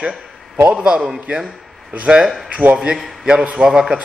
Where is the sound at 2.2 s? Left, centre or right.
Centre.